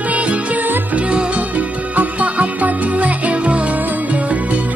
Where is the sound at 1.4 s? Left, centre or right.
Right.